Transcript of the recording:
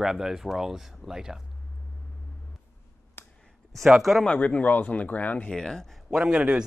Grab those rolls later. So I've got all my ribbon rolls on the ground here. What I'm going to do is